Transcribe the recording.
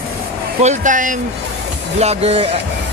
Full-time vlogger.